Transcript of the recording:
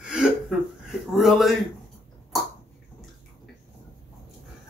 Really?